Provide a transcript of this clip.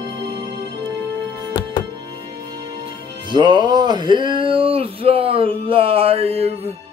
The hills are alive.